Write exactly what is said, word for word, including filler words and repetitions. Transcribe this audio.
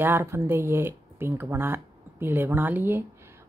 चार फंदे ये पिंक बना पीले बना लिए।